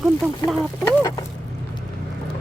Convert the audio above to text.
Gandang plato.